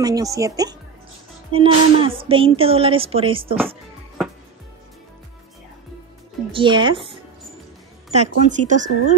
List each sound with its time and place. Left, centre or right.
0.0 s a woman's voice: centre
6.5 s a woman's voice: centre